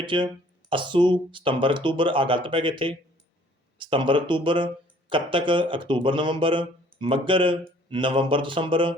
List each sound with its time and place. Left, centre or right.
0.0 s speech: centre